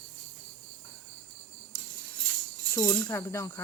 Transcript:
0ค่ะพี่น้องค่ะ